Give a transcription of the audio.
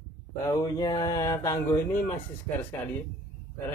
Baunya tanggo ini masih segar sekali. Karena